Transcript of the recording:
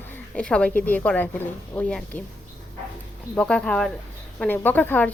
সবাইকে দিয়ে করায় ফেলি, ওই আর কি। বকা খাওয়ার, মানে বকা খাওয়ার।